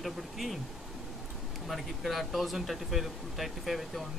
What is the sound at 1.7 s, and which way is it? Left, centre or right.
Speech, centre.